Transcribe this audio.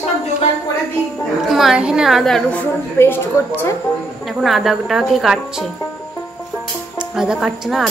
মা এখানে আদা রসুন পেস্ট করছে, এখন আদাটাকে কাটছে, আদা কাটছে না।